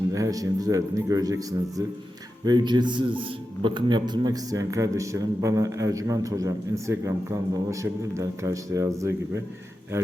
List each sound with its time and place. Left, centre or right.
0.1 s a man's voice: centre
2.4 s a man's voice: centre